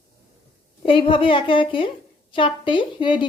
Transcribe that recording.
এইভাবে একে একে চারটেই রেডি।